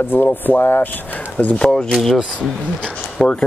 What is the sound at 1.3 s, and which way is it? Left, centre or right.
Speech, left.